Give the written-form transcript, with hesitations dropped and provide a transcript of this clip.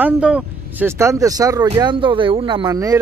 Se están desarrollando de una manera.